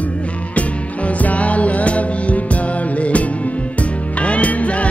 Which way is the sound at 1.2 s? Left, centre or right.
Left.